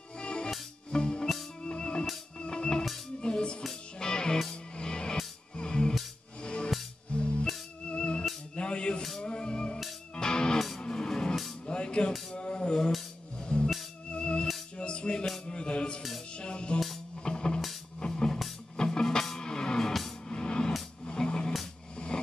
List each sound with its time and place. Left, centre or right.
0.2 s music: left
6.4 s music: left
11.6 s music: left
21.9 s a sound: left